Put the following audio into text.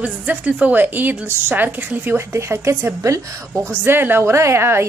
بزاف الفوائد للشعر، كيخلي فيه واحد الريحة كتهبل وغزاله ورائعة.